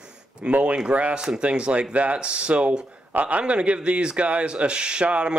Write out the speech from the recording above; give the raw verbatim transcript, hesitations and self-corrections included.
mowing grass and things like that. So uh, I'm gonna give these guys a shot. I'm